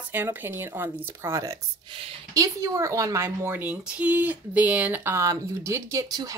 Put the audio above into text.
And opinion on these products. If you were on my morning tea, then you did get to